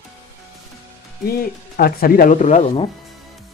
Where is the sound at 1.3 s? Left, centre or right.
Left.